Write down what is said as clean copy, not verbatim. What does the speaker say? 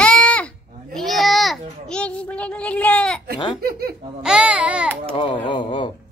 Ha? Oh.